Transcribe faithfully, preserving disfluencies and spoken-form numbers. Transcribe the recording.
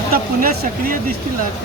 आता पुण्यात सक्रिय दिसतील.